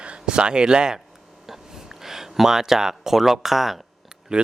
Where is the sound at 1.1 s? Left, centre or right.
Centre.